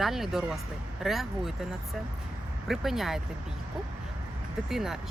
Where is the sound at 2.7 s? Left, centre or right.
Centre.